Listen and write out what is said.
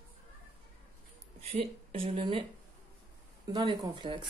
Puis je le mets dans les cornflakes.